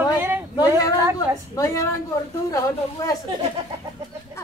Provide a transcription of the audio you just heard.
No llevan gordura, solo huesos.